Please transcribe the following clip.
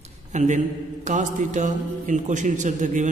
And then cos theta in question itself the given.